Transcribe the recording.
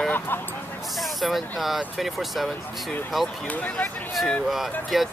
24/7 to help you to get.